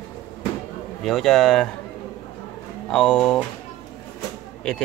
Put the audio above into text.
เดี๋ยวจะ เอา